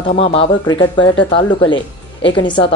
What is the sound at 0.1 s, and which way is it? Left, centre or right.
Speech, left.